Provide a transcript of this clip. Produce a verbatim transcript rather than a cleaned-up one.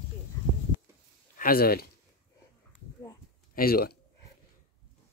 ሓዘ በሊ ኣይዞን።